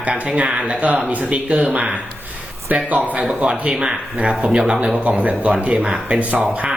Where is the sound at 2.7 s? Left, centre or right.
Right.